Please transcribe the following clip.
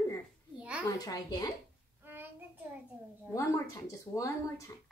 Yeah. Want to try again? One more time, just one more time.